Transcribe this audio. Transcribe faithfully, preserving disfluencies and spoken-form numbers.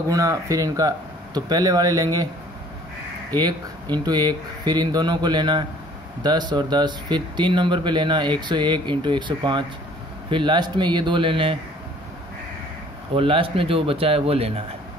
गुणा फिर इनका, तो पहले वाले लेंगे एक इंटू एक, फिर इन दोनों को लेना है दस और दस, फिर तीन नंबर पे लेना है एक सौ एक इंटू एक सौ पाँच, फिर लास्ट में ये दो लेने हैं और लास्ट में जो बचा है वो लेना है।